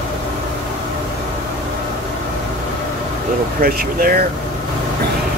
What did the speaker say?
Little pressure there.